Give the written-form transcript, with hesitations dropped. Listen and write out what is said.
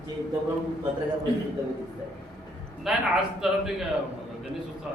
इथं पण पत्रकार परिषद कमी दिसत आहे. नाही ना, आज जरा ते गणेशोत्सव.